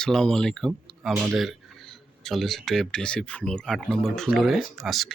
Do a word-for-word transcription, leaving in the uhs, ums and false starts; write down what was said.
আসসালামু আলাইকুম। আমাদের চলচ্চিত্র এফডিসি ফ্লোর আট নম্বর ফ্লোরে আজকে।